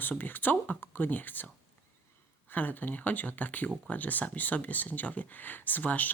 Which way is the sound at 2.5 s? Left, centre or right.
Left.